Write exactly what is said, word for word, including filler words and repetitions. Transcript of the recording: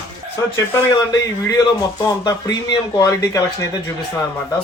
So చెప్పాను కదండి, ఈ వీడియోలో మొత్తం అంతా premium quality collection అయితే చూపిస్తున్నాను అనమాట.